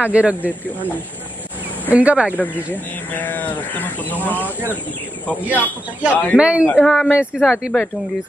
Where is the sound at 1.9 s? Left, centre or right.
Centre.